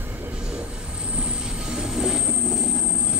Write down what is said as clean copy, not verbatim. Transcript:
(no speech)